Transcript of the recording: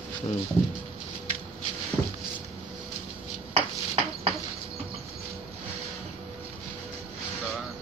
Да.